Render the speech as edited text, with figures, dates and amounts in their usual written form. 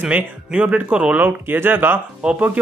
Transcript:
में new update को roll out किया जाएगा। ओप्पो की।